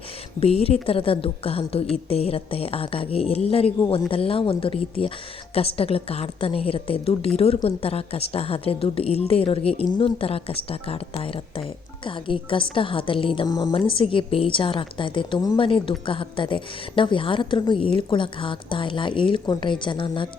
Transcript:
ಬೇರೆ ಥರದ ದುಃಖ ಅಂತೂ ಇದ್ದೇ ಇರುತ್ತೆ. ಹಾಗಾಗಿ ಎಲ್ಲರಿಗೂ ಒಂದಲ್ಲ ಒಂದು ರೀತಿಯ ಕಷ್ಟಗಳು ಕಾಡ್ತಾನೆ ಇರುತ್ತೆ. ದುಡ್ಡು ಇರೋರ್ಗೊಂಥರ ಕಷ್ಟ ಆದರೆ ದುಡ್ಡು ಇಲ್ಲದೆ ಇರೋರಿಗೆ ಇನ್ನೊಂದು ಥರ ಕಷ್ಟ ಕಾಡ್ತಾ ಇರುತ್ತೆ. ಹಾಗಾಗಿ ಕಷ್ಟ ಆದಲ್ಲಿ ನಮ್ಮ ಮನಸ್ಸಿಗೆ ಬೇಜಾರಾಗ್ತಾ ಇದೆ, ತುಂಬಾ ದುಃಖ ಆಗ್ತಾಯಿದೆ. ನಾವು ಯಾರ ಹತ್ರನೂ ಹೇಳ್ಕೊಳಕ್ಕೆ ಆಗ್ತಾ ಇಲ್ಲ. ಹೇಳ್ಕೊಂಡ್ರೆ ಜನ.